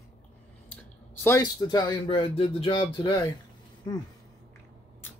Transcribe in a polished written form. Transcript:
Sliced Italian bread did the job today.